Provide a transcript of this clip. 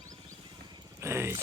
এই।